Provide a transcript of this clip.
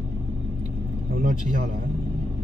Hauv no tsis yog lawm.